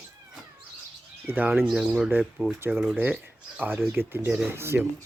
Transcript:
ഇതാണ് ഞങ്ങളുടെ പൂച്ചകളുടെ ആരോഗ്യത്തിന്റെ രഹസ്യം.